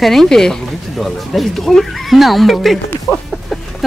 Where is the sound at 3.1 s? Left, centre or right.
Centre.